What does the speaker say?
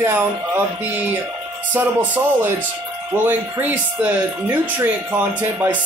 Down of the settable solids will increase the nutrient content by